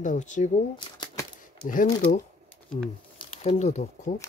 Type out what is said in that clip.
한다고 치고 햄도 넣고.